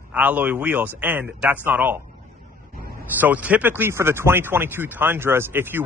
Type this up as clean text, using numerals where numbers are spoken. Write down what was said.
Alloy wheels, and that's not all. So typically for the 2022 Tundras, if you